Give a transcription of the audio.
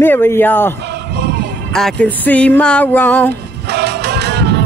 Mirror, y'all. I can see my wrong.